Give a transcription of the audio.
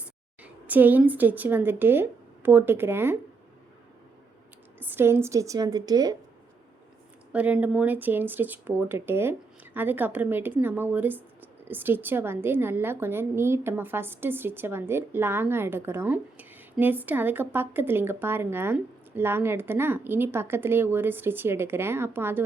Chain stitch வந்துட்டு போட்டுக்கிறேன். Chain stitch வந்துட்டு ஒரு 2-3 செயின் ஸ்டிச் போட்டுட்டு அதுக்கப்புறமேட்டுக்கு நம்ம ஒரு ஸ்டிச்சை வந்து நல்லா கொஞ்சம் நீட்டமாக ஃபஸ்ட்டு ஸ்டிச்சை வந்து லாங்காக எடுக்கிறோம். நெக்ஸ்ட்டு அதுக்கு பக்கத்தில் இங்கே பாருங்கள், லாங்காக எடுத்தேன்னா இனி பக்கத்துலேயே ஒரு ஸ்டிச் எடுக்கிறேன். அப்போ அது.